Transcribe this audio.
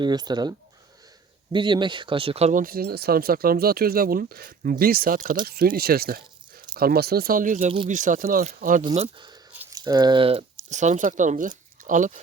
Gösterelim. Bir yemek kaşığı karbonat içerisine sarımsaklarımızı atıyoruz ve bunun 1 saat kadar suyun içerisine kalmasını sağlıyoruz ve bu 1 saatin ardından sarımsaklarımızı alıp.